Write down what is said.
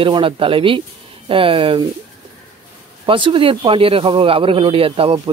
நிறுவன தலைவி பசுபதியர் பாண்டியர் அவர்களுடைய தவ.